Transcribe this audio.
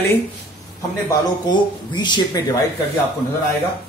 हमने बालों को वी शेप में डिवाइड कर दिया, आपको नजर आएगा।